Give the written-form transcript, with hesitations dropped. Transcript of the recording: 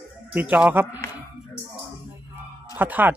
ปีจอครับ พระธาตุ